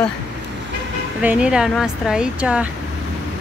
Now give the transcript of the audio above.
Venirea noastră aici.